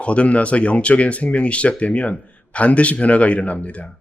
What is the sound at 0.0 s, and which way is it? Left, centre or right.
Speech, left.